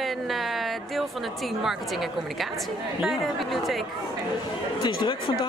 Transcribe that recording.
Ben deel van het team marketing en communicatie bij de bibliotheek. Het is druk vandaag.